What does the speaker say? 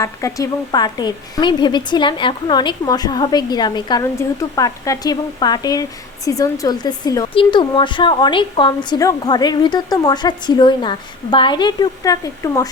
পাটকাঠি এবং পাটের। আমি ভেবেছিলাম এখন অনেক মশা হবে গ্রামে, কারণ যেহেতু পাটকাঠি এবং পাটের সিজন চলতেছিল, কিন্তু মশা অনেক কম ছিল। ঘরের ভিতর তো মশা ছিলই না, বাইরে টুকটাক একটু মশা।